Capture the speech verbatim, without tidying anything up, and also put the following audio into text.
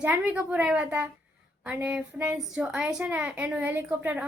જાહ્નવી કપૂર આવ્યા હતા. અને ફ્રેન્ડ્સ, જો અહીંયા છે ને એનું હેલિકોપ્ટર.